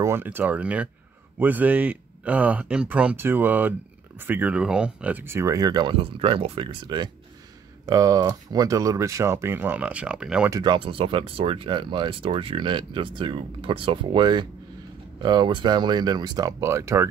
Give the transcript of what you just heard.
Everyone, it's Arden here with a impromptu figure loot haul. As you can see right here, got myself some Dragon Ball figures today. Went a little bit shopping. Well, not shopping. I went to drop some stuff at my storage unit just to put stuff away with family, and then we stopped by Target.